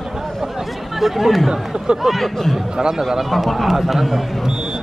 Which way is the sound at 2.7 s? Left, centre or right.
Centre.